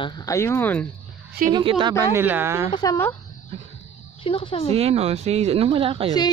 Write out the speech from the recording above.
Ayun. Sino Nakikita ba nila? Sino kasama? Sino kasama? Sino? Nung wala kayo. Si.